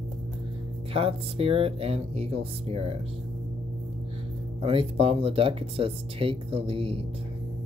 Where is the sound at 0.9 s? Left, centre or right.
Centre.